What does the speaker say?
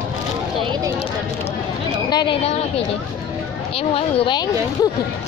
Chị cái tiền. Đây đây đó là kìa chị. Em không phải người bán.